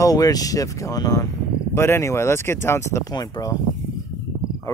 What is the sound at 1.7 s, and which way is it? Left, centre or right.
Speech, left.